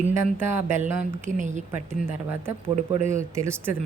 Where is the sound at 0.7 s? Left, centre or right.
Right.